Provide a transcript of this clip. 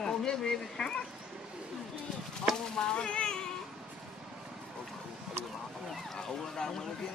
កូនវាខាំអូមក អូដើរមើលទៀត។